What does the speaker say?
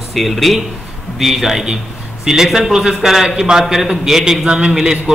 Salary दी जाएगी। Selection process की बात करें तो गेट एग्जाम में मिले स्कोर।